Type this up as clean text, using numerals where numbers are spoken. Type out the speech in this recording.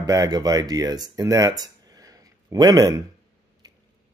Bag of ideas, in that women